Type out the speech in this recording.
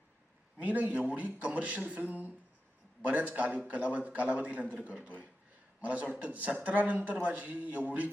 मी ना एवढी commercial film बऱ्याच कालावधीनंतर करतोय. मला असं वाटतं जत्रानंतर माझी एवढी.